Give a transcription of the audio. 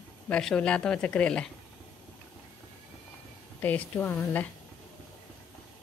വിഷമില്ലാത്ത പച്ചക്കറിയല്ലേ, ടേസ്റ്റും ആണല്ലേ.